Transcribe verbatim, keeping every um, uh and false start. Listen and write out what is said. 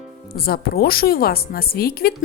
Запрошую вас на свій квітник.